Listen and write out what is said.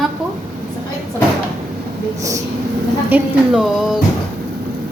Ako. Itlog.